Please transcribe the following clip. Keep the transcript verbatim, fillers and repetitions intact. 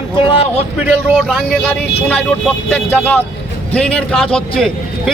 Hospital road, Rangigari, Sonai road, প্রত্যেক জায়গা ড্রেনের কাজ হচ্ছে।